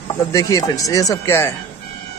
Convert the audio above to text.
मतलब देखिए फ्रेंड्स ये सब क्या है।